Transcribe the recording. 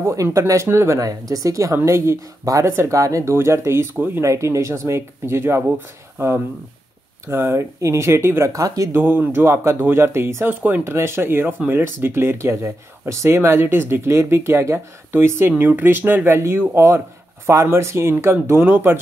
वो इंटरनेशनल बनाया। जैसे कि हमने ये भारत सरकार ने 2023 को यूनाइटेड नेशंस में एक ये जो है वो इनिशिएटिव रखा कि जो आपका 2023 है उसको international year of millets declare किया जाए, और same as it is declare भी किया गया। तो इससे न्यूट्रिशनल वैल्यू और फार्मर्स की इनकम दोनों पर।